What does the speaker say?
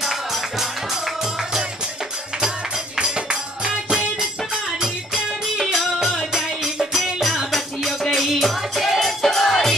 मां शेर सवारी प्यारी ओ, जाई मचेला बसी ओ गई।